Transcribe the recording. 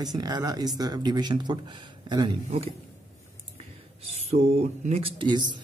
Lysine, ALA is the abbreviation for alanine. Okay, so next is